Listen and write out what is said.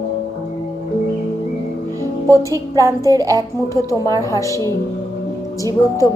পথিক প্রান্তের এক মুঠো তোমার হাসি জীবন্ত।